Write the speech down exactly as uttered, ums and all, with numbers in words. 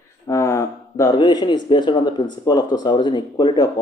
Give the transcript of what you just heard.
The organization is based on the principle of the sovereign equality of.